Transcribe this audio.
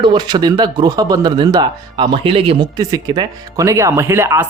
ವರ್ಷದಿಂದ ಗೃಹ ಬಂಧನದಿಂದ ಆ ಮಹಿಳೆಗೆ ಮುಕ್ತಿ ಸಿಕ್ಕಿದೆ. ಕೊನೆಗೆ ಆ ಮಹಿಳೆ ಆ